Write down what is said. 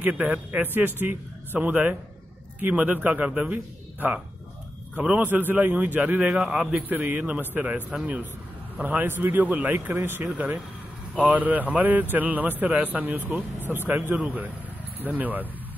के तहत SC/ST समुदाय की मदद का कर्तव्य था। खबरों का सिलसिला यूं ही जारी रहेगा। आप देखते रहिए नमस्ते राजस्थान न्यूज़। और हाँ, इस वीडियो को लाइक करें, शेयर करें और हमारे चैनल नमस्ते राजस्थान न्यूज़ को सब्सक्राइब जरूर करें। धन्यवाद।